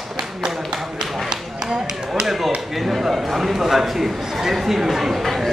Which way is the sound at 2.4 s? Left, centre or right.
Centre.